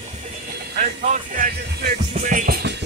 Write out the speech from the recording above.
I'm posting I just cleared 280.